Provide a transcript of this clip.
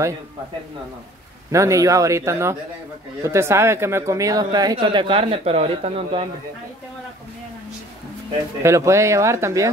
Pastel, no, no. No, ni yo ahorita no. Usted sabe que me comí dos pedacitos de carne, pero ahorita no ando hambre. Ahí tengo la comida en la mesa. Se lo puede llevar también.